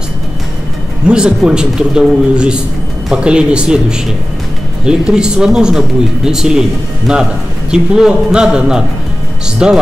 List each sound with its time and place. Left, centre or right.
1.0 s speech: centre